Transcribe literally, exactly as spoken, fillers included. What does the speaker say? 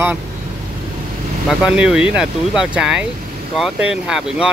Ngon. Bà con lưu ý là túi bao trái có tên Hà Bưởi Ngon.